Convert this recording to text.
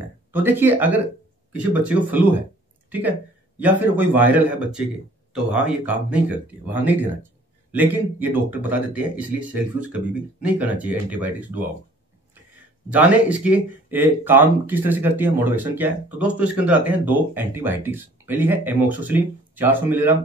तो देखिए, अगर किसी बच्चे को फ्लू है, ठीक है, या फिर कोई वायरल है बच्चे के, तो वहां ये काम नहीं करती है, वहां नहीं देना चाहिए। लेकिन ये डॉक्टर बता देते हैं, इसलिए सेल्फ यूज कभी भी नहीं करना चाहिए एंटीबायोटिक्स दवाओं। जाने इसके काम किस तरह से करती है, mode of action क्या है। तो दोस्तों इसके अंदर आते हैं दो एंटीबायोटिक्स। पहली है एमोक्सिसिलिन 400 मिलीग्राम।